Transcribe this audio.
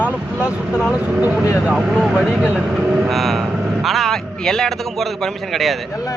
ஃபுல்லாக சுற்றினாலும் சுத்த முடியாது, அவ்வளோ வழிகள் இருக்கு. ஆனால் எல்லா இடத்துக்கும் போகிறதுக்கு பர்மிஷன் கிடையாது. எல்லா.